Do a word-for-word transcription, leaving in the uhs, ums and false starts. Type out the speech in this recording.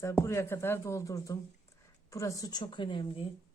Buraya kadar doldurdum. Burası çok önemli.